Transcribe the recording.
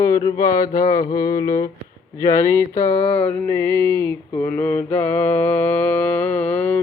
বাধা হলো, জানি তার নেই কোনো দাম।